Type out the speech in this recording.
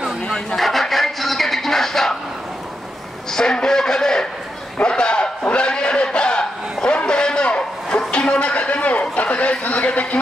戦い続けてきました。占領下で、また裏切られた本土への復帰の中でも戦い続けてきました。